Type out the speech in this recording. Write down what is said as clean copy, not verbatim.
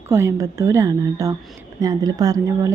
കോയമ്പത്തൂരാണ് കേട്ടോ. ഞാൻ അതിൽ പറഞ്ഞ പോലെ.